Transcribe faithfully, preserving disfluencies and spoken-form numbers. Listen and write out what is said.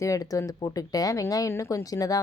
எடுத்து வந்து போட்டுக்கிட்டேன். வெங்காயம் இன்னும் கொஞ்சம் சின்னதாக.